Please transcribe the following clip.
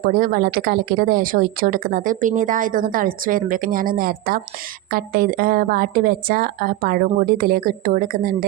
പൊടി വെള്ളത്തിൽ കലക്കിയിട്ട് ലേശം ഒഴിച്ച് കൊടുക്കുന്നത്. പിന്നെ ഇതൊന്ന് തളിച്ച് വരുമ്പോഴേക്കും ഞാൻ നേരത്തെ കട്ട് ചെയ്ത് വാട്ടി വെച്ച പഴവും കൂടി ഇതിലേക്ക് ഇട്ട് കൊടുക്കുന്നുണ്ട്.